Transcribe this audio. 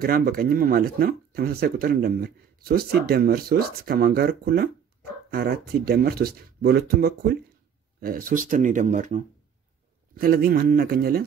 ግራም በቀኝም ማለት ነው። ተመሳሳይ ቁጥር እንደምር። 3 ሲደመር 3 ከማን ጋር እኩል ነው? 4 ሲደመር 3። በሁለቱም በኩል 3 ነው የደመርነው። ስለዚህ ማን እናገኛለን?